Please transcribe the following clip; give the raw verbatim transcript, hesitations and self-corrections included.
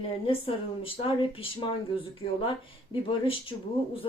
Sarılmışlar ve pişman gözüküyorlar. Bir barış çubuğu uzatıyorlar.